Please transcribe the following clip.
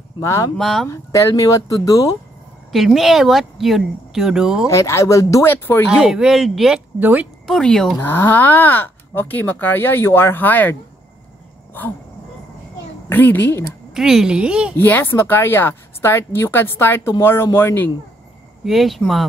Ma'am, Ma'am, tell me what to do. Tell me what you to do. And I will do it for you. I will just do it for you. Ah, okay, Macaria, you are hired. Wow. Really? Really? Yes, Macaria. You can start tomorrow morning. Yes, ma'am.